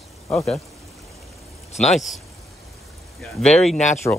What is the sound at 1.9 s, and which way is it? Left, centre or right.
Speech, centre.